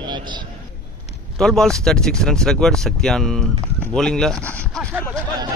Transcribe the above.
12 balls 36 runs required. Sakthiyan போலிங்கில்.